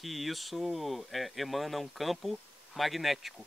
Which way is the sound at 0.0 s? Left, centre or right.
Centre.